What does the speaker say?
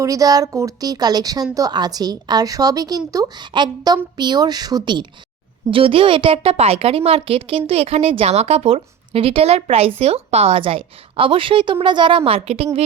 চুড়িদার, কুর্তির কালেকশান তো আছেই, আর সবই কিন্তু একদম পিওর সুতির। যদিও এটা একটা পাইকারি মার্কেট, কিন্তু এখানে জামা কাপড় রিটেলার প্রাইসেও পাওয়া যায়। অবশ্যই তোমরা যারা মার্কেটিং।